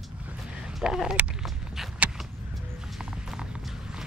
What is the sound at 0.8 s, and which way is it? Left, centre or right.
Speech, centre.